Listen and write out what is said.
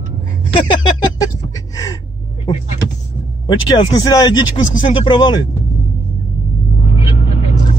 Počkej, já zkusím dát jedničku, zkusím to provalit.